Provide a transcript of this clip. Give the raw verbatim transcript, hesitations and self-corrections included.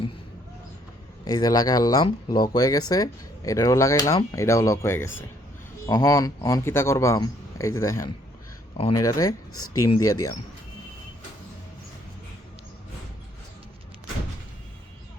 এই যে লাগাইলাম, লক হয়ে গেছে। এটারও লাগাইলাম, এটাও লক হয়ে গেছে। অহন অহন কিতা করবাম, এই যে দেখেন, অহন এটারে স্টিম দিয়ে দিয়াম।